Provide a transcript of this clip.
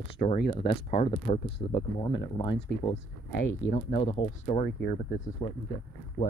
Story. That's part of the purpose of the Book of Mormon. It reminds people, hey, you don't know the whole story here, but this is what